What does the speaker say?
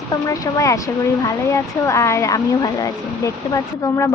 তোমরা সবাই? আশা করি ভালোই আছো আর আমিও ভালো আছি। দেখতে পাচ্ছ তোমরা।